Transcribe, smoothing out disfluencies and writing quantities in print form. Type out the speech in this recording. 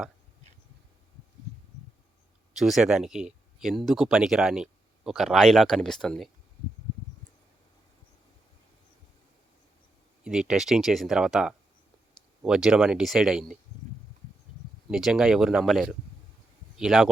చూసేదానికి ఎందుకు పనికిరాని ఒక రాయిలా కనిపిస్తుంది. ఇది టెస్టింగ్ చేసిన తర్వాత వజ్రం అని డిసైడ్ అయింది. నిజంగా ఎవరు నమ్మలేరు ఇలా.